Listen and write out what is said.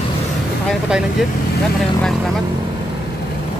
Sakay na po tayo ng jeep. Yan, maraming maraming salamat.